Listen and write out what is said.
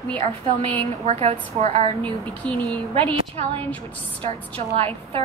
We are filming workouts for our new Bikini Ready Challenge, which starts July 3rd.